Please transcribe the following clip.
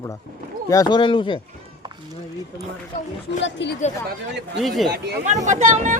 આપણા ક્યાં સોરેલું છે? સુરત થી લીધો હતા. ઈ છે. અમારું બધા અમે.